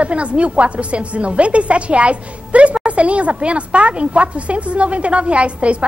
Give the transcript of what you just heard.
Apenas R$ 1.497, três parcelinhas apenas, paga em R$ 499, três.